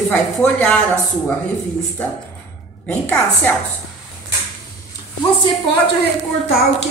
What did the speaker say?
Vai folhear a sua revista. Vem cá, Celso. Você pode recortar o que